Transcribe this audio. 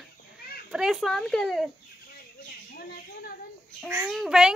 परेशान करे।